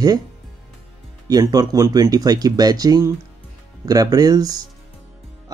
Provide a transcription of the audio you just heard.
है। एनटॉर्क 125 की batching, grab rails.